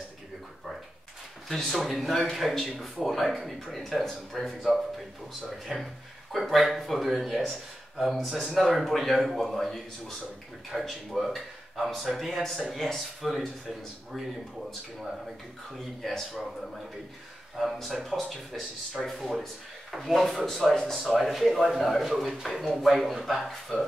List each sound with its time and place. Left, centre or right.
1.5 s speech: centre
5.7 s speech: centre
6.3 s speech: centre
16.0 s speech: centre
17.6 s speech: centre